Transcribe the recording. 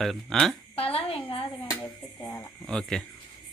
ఆ? పలావ్ ఏం కాదు కానీ చెప్పి తేలా. ఓకే.